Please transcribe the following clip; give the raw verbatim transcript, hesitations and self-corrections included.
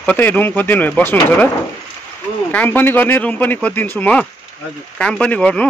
कतै रुम खोजिदिनु भए बस्नुहुन्छ त? काम पनि गर्ने, रुम पनि खोजिदिन्छु म। काम पनि गर्नु।